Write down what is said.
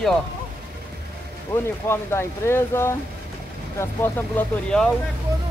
Aqui, ó. Uniforme da empresa, transporte ambulatorial.